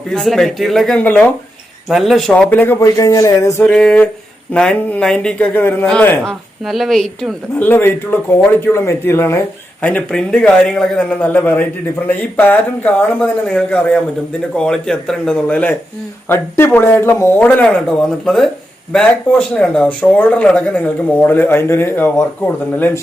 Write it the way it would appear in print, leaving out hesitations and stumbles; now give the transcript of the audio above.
Piece മെറ്റീരിയലൊക്കെ ഉണ്ടല്ലോ, നല്ല ഷോപ്പിലൊക്കെ പോയി കഴിഞ്ഞാൽ ഏകദേശം ഒരു 990-ക്കൊക്കെ വരുന്ന അല്ലേ? നല്ല വെയിറ്റും ഉണ്ട്. നല്ല വെയിറ്റ് ഉള്ള ക്വാളിറ്റി ഉള്ള മെറ്റീരിയൽ ആണ്. അതിന്റെ പ്രിന്റ് കാര്യങ്ങളൊക്കെ തന്നെ നല്ല വെറൈറ്റി ഡിഫറെന്റ്. ഈ പാറ്റേൺ കാണുമ്പോൾ തന്നെ നിങ്ങൾക്ക് അറിയാൻ പറ്റും ഇതിന്റെ ക്വാളിറ്റി എത്ര ഉണ്ടെന്നുള്ളത് അല്ലേ? അടിപൊളിയായിട്ടുള്ള മോഡലാണ് കേട്ടോ വന്നിട്ടുള്ളത്. ബാക്ക് പോർഷനിൽ കണ്ടോ, ഷോൾഡറിലടക്കം നിങ്ങൾക്ക് മോഡൽ അതിന്റെ ഒരു വർക്ക് കൊടുത്തിട്ടുണ്ട് അല്ലേ?